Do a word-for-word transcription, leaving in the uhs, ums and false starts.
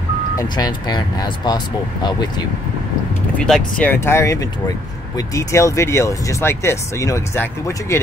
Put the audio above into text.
And transparent as possible uh, with you. If you'd like to see our entire inventory with detailed videos just like this, so you know exactly what you're getting.